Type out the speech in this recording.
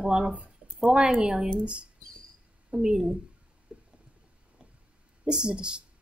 A lot of flying aliens. I mean, this is a